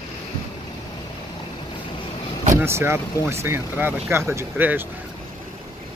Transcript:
Financiado com ou sem entrada, carta de crédito.